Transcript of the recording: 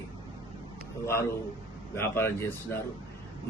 వారు వ్యాపారం చేస్తున్నారు.